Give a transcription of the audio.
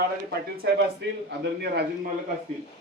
पाटील साहेब असतील, आदरणीय राजन मालक असतील.